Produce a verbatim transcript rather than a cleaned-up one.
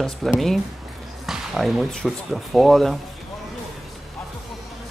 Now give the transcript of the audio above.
Chance para mim. Aí muitos chutes para fora.